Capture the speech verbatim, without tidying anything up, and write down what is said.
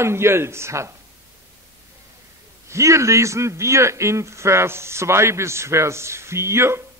Daniels hat. Hier lesen wir in Vers zwei bis Vers vier.